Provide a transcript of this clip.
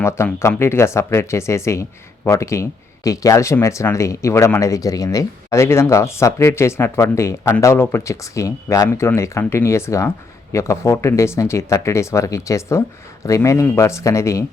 మొత్తం కంప్లీట్గా సపరేట్ చేసేసి వాటికి కాల్షియం మెడిసిన్ అనేది ఇవ్వడం అనేది జరిగింది. అదేవిధంగా సపరేట్ చేసినటువంటి అన్డెవలప్డ్ చిక్స్కి వ్యామిక్యూర్ అనేది కంటిన్యూస్గా ఈ యొక్క 14 డేస్ నుంచి 30 డేస్ వరకు ఇచ్చేస్తూ రిమైనింగ్ బర్డ్స్కి అనేది